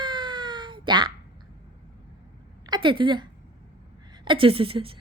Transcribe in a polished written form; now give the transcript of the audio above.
จ้ะ อาจารย์จ้ะ อาจารย์จ้ะ